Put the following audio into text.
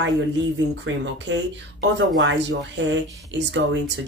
Your leave-in cream, okay? Otherwise your hair is going to